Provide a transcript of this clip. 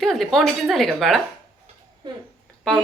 किती वाजले? 2:45 झाले का बाळा?